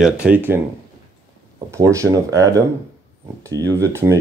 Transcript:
He had taken a portion of Adam to use it to make